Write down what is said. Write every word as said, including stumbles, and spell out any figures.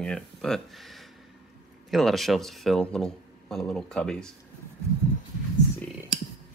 It, but you got a lot of shelves to fill, little, a lot of little cubbies. Let's see.